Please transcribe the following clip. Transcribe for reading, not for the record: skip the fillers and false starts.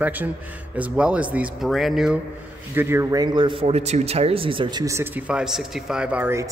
Inspection, as well as these brand new Goodyear Wrangler Fortitude tires. These are 265/65 R18.